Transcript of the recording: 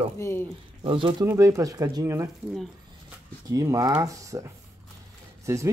Veio. Os outros não veio plastificadinho, né? Não. Que massa. Vocês me